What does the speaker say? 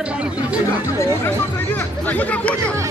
Kuja, kuja.